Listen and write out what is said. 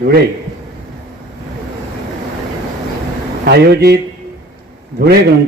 धुळे आयोजित धुळे ग्रंथ.